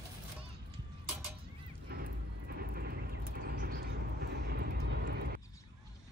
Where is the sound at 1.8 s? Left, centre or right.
Right.